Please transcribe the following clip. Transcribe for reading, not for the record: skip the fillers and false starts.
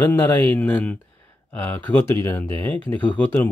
나라에 있는 그것들이라는데, 근데 그것들은.